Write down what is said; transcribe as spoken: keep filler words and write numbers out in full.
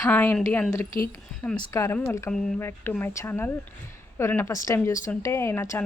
Hi అండి, అందరికీ నమస్కారం. Welcome back to my channel. ఎవరైనా ఫస్ట్ టైం చూస్తుంటే నా ఛానల్.